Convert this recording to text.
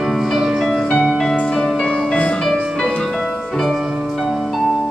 (no speech)